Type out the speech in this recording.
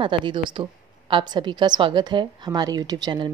माता दी दोस्तों, आप सभी का स्वागत है हमारे YouTube channel में।